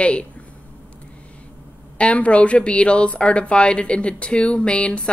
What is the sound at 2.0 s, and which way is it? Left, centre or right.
Speech, left.